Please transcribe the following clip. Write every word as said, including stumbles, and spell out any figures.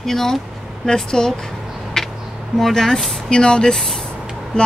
You know, less talk, more dance. You know this.